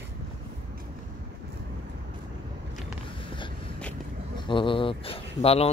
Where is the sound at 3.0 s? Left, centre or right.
Centre.